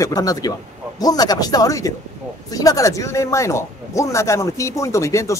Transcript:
よ、神無月は。ゴン中山膝悪いけど。今から10年前のゴン中山の T ポイントのイベント。